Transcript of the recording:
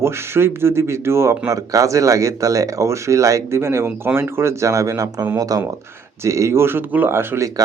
অবশ্যই যদি ভিডিও আপনার কাজে লাগে তাহলে অবশ্যই লাইক দিবেন এবং কমেন্ট করে জানাবেন আপনার মতামত যে এই ওষুধগুলো আসলে।